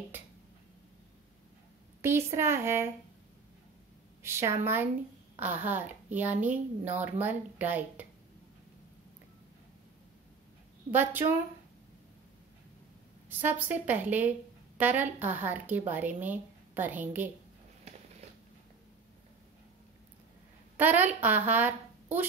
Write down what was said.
तीसरा है सामान्य आहार यानी नॉर्मल डाइट। बच्चों, सबसे पहले तरल आहार के बारे में पढ़ेंगे। तरल आहार उस